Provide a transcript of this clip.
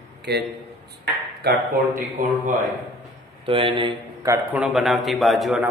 કે કાટકોણ ત્રિકોણ હોય તો એને કાટખૂણો બનાવતી બાજુઓના.